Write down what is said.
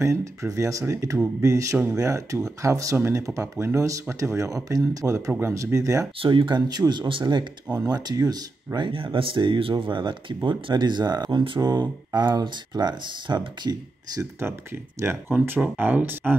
Previously, it will be showing there to have so many pop-up windows. Whatever you have opened, all the programs will be there. So you can choose or select on what to use, right? Yeah, that's the use of that keyboard. That is Control Alt plus tab key. This is the tab key. Yeah, Control Alt and